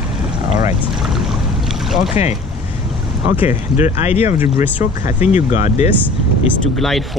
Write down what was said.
All right. Okay. Okay, the idea of the breaststroke, I think you got this, is to glide forward.